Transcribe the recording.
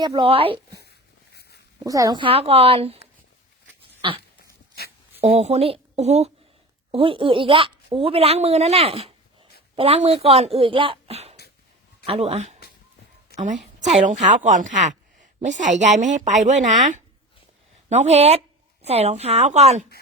รียบร้อย หนูใส่รองเท้าก่อน อ่ะ โอ้คนนี้โอ้โห โอ้ยอืออีกละอู้ไปล้างมือนั่นน่ะ ไปล้างมือก่อนอืออีกละ เอาลูกอ่ะ เอาไหมใส่รองเท้าก่อนค่ะ ไม่ใส่ยายไม่ให้ไปด้วยนะ น้องเพชรใส่รองเท้าก่อน